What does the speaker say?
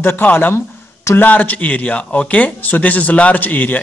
The column to large area. Okay, so this is a large area.